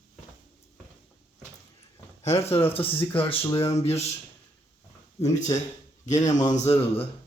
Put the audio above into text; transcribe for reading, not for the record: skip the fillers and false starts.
Her tarafta sizi karşılayan bir ünite. Gene manzaralı.